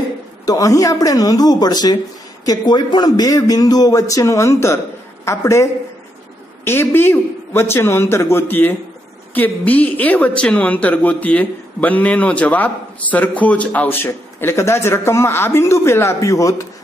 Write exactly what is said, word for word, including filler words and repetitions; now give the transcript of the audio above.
તો અહીં આપણે નોંધવું પડશે કે કોઈ પણ બે બિંદુઓ વચ્ચેનું અંતર, આપણે એ બી વચ્ચેનું અંતર ગોતીએ કે બી એ વચ્ચેનું અંતર ગોતીએ, બંનેનો જવાબ સરખો જ આવશે. એટલે કદાચ રકમમાં આ બિંદુ પહેલા આપ્યું હોત.